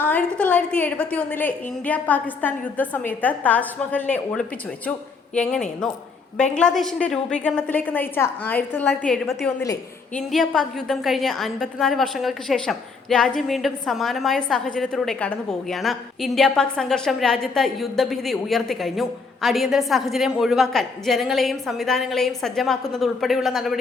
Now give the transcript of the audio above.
1971-ലെ India Pakistan യുദ്ധസമയത്ത് താജ്മഹലിനെ ഒളിപ്പിച്ചു വെച്ചു. എങ്ങനെയെന്നോ? ബംഗ്ലാദേശിന്റെ രൂപീകരണത്തിലേക്ക് നയിച്ച 1971-ലെ ഇന്ത്യ പാക് യുദ്ധം കഴിഞ്ഞ് 54 വർഷങ്ങൾക്ക് ശേഷം രാജ്യം വീണ്ടും സമാനമായ സാഹചര്യത്തിലൂടെ കടന്നു പോവുകയാണ്. ഇന്ത്യ പാക് സംഘർഷം രാജ്യത്ത് യുദ്ധഭീതി ഉയർത്തിക്കഴിഞ്ഞു. അടിയന്തര സാഹചര്യം ഒഴിവാക്കാൻ ജനങ്ങളെയും സംവിധാനങ്ങളെയും സജ്ജമാക്കുന്നതുൾപ്പെടെയുള്ള നടപടികൾ.